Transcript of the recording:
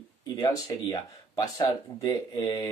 Ideal sería pasar de